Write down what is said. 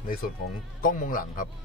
ในส่วนของกล้องมองหลังครับ